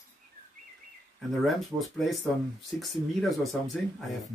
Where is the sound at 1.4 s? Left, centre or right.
Centre.